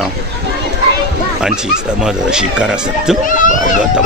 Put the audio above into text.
An ce sama da shekara 60 ba a ga.